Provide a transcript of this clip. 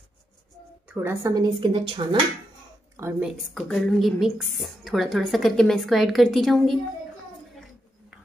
थोड़ा सा मैंने इसके अंदर छाना और मैं इसको कर लूँगी मिक्स। थोड़ा थोड़ा सा करके मैं इसको ऐड करती जाऊँगी।